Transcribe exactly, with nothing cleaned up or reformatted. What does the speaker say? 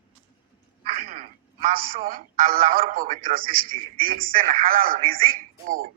Mushroom আল্লাহর পবিত্র সৃষ্টি, ডিএক্সএন হালাল রিজিক ও।